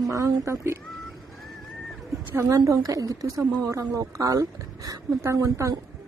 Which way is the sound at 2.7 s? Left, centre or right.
Right.